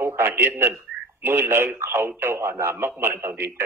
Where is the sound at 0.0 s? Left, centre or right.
Right.